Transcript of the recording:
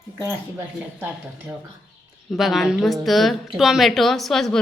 काय अशी बसल्या ताटात ठेव का. बघा आणि मस्त टोमॅटो सॉस.